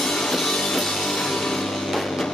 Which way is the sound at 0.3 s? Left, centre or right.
Centre.